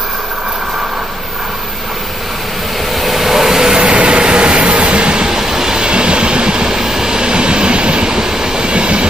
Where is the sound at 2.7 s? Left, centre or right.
Centre.